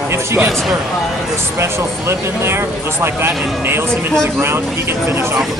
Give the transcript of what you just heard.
If she gets her special flip in there, just like that, and nails him into the ground, he can finish off with